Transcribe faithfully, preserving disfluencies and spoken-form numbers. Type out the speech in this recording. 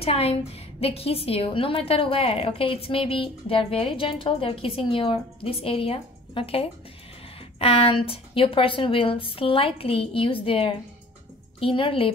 Time they kiss you, no matter where, okay, it's maybe they're very gentle, they're kissing your this area, okay, and your person will slightly use their inner lip.